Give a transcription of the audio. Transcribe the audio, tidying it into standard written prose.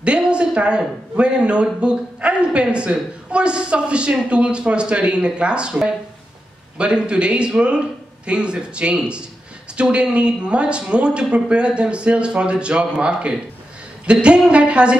There was a time when a notebook and pencil were sufficient tools for study in a classroom. But in today's world, things have changed. Students need much more to prepare themselves for the job market. The thing that hasn't